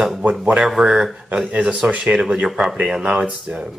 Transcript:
With whatever is associated with your property, and now it's